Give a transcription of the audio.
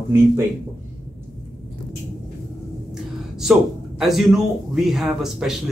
Knee pain. So, as you know, we have a specialist.